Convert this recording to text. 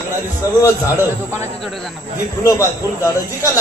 लागणारी सर्व झाडं, जी फुलं, फुल झाडं जी काय.